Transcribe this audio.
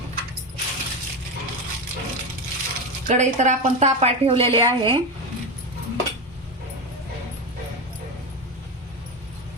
कढई तर आपण तापाय ठेवलेली आहे.